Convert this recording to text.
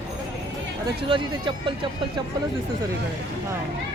आता चिलवाची इथे चप्पल चप्पल चप्पलच दिसते सर इकडे. हां.